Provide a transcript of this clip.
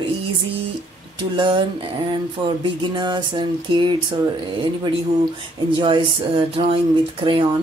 Easy to learn and for beginners and kids or anybody who enjoys drawing with crayon.